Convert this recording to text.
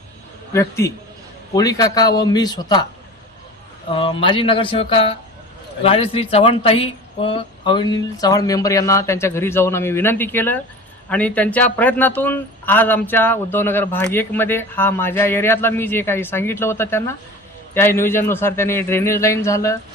व्यक्ती कोळी काका व मी स्वतः माजी नगरसेवका राजश्री चव्हाणताई व अनिल चव्हाण मेंबर यांना त्यांच्या घरी जाऊन आम्ही विनंती केलं आणि त्यांच्या प्रयत्नातून आज आमच्या उद्धवनगर भाग 1मध्ये हा माझ्या एरियातला मी जे काही सांगितलं होतं त्यांना, त्या नियोजनानुसार त्यांनी ड्रेनेज लाईन झालं.